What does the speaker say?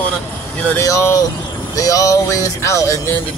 You know, they always out, and then the